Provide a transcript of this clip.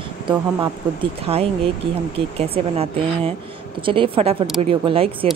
तो हम आपको दिखाएंगे कि हम केक कैसे बनाते हैं। तो चलिए फटाफट वीडियो को लाइक शेयर।